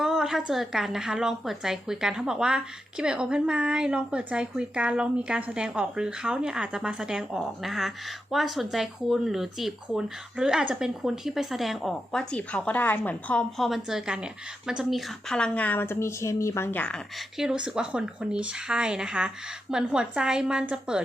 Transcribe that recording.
ก็ถ้าเจอกันนะคะ ลองเปิดใจคุยกันเขาบอกว่า keep an open mind ลองเปิดใจคุยกัน ลองมีการแสดงออกหรือเขาเนี่ยอาจจะมาแสดงออกนะคะ ว่าสนใจคุณหรือจีบคุณ หรืออาจจะเป็นคุณที่ไปแสดงออกว่าจีบเขาก็ได้เหมือนพอมันเจอกันเนี่ย มันจะมีพลังงานมันจะมีเคมีบางอย่าง ที่รู้สึกว่าคนคนนี้ใช่นะคะ เหมือนหัวใจมันจะเปิด